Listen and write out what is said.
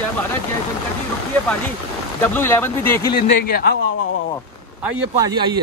जय भारत, जय शंकर जी। रुकिए पाजी, W11 भी देख ही लेंगे। आओ आओ आओ आओ, आइए पाजी आइए।